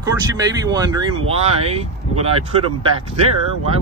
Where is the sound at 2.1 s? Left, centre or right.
Centre.